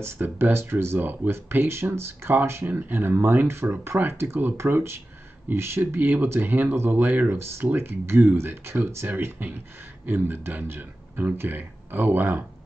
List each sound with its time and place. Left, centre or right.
0.0 s speech: right